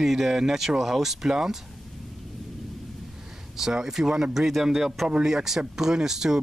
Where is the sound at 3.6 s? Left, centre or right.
Centre.